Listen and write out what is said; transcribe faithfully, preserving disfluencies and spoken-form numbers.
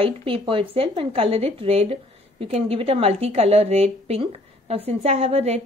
White paper itself and color it red. You can give it a multicolor, red, pink. Now since I have a red